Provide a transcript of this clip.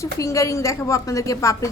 Fingering দেখাবো আপনাদেরকে, পাপড়ি।